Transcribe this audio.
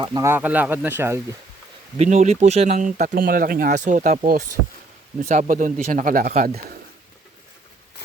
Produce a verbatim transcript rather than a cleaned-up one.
Nakakalakad na siya. Binuli po siya ng tatlong malalaking aso, tapos nung Sabado hindi siya nakalakad.